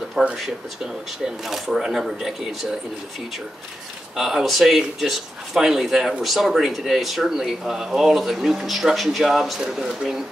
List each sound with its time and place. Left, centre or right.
0.2 s speech: centre
4.2 s speech: centre